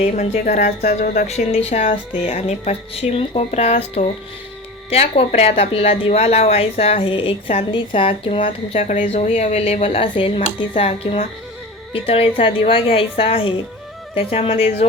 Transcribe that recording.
म्हणजे घराचा जो दक्षिण दिशा असते आणि पश्चिम कोपरा असतो, त्या कोपऱ्यात आपल्याला दिवा लावायचा आहे. एक चांदीचा किंवा तुमच्याकडे जोही अवेलेबल असेल मातीचा किंवा पितळेचा दिवा घ्यायचा आहे. त्याच्यामध्ये जो